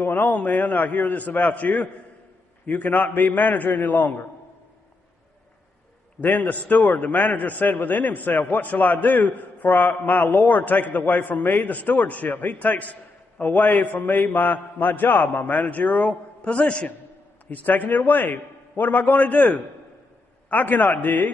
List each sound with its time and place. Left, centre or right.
0.0 s a man's voice: left
6.2 s a man's voice: left
17.5 s a man's voice: left